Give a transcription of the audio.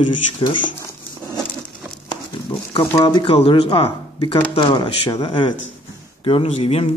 Ucu çıkıyor. Bu kapağı bir kaldırıyoruz. Ah, bir kat daha var aşağıda. Evet. Gördüğünüz gibi.